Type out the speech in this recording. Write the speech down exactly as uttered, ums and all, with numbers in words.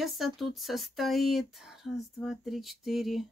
Леса тут состоит раз, два, три, четыре.